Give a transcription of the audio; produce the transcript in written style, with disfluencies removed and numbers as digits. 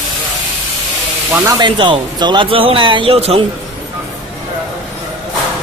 往那边走，走了之后呢，又从。